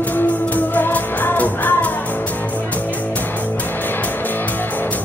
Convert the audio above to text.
Up, up, up.